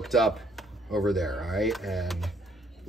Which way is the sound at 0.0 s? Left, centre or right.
Centre.